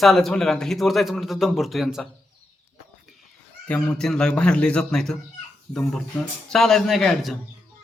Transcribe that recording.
चालायचं म्हणलं का हितवर जायचं म्हणलं तर दम भरतो यांचा, त्यामुळे त्यांना बाहेर लय जात नाही तर दम भरतो, चालायचं नाही काय अडचण.